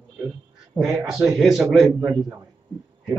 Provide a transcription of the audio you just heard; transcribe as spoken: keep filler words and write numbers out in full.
ते असं हे सगळं हिप्नॉटिझम आहे. हे.